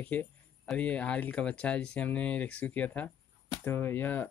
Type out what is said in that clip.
देखिए अभी ये हारिल का बच्चा है जिसे हमने रेस्क्यू किया था। तो यह।